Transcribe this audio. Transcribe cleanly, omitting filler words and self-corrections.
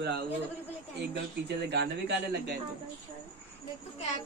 वो एकदम पीछे से गाना भी गाने लग गए।